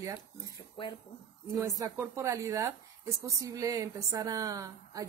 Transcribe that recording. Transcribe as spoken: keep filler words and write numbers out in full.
Nuestro cuerpo. Nuestra corporalidad, es posible empezar a, a